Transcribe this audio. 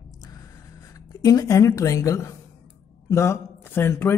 In any triangle, the centroid.